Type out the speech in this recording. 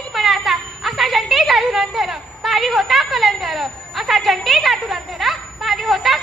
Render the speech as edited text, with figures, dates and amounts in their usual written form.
मनाचा असा जनतेचा धुरंधर भारी होता कलंदर, असा जनतेचा धुरंधर भारी होता.